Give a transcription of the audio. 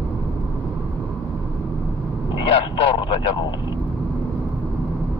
Я шторм затянул.